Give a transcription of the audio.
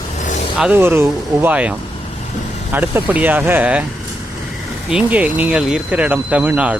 அது ஒரு உபாயம். அடுத்தபடியாக இங்கே நீங்கள் இருக்கிற இடம் தமிழ்நாடு.